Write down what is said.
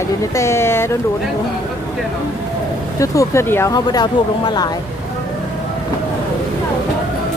อยู่นี่แต่โดนๆ จุดธูปเทื่อเดียว เฮาบ่ได้เอาธูปลงมาหลาย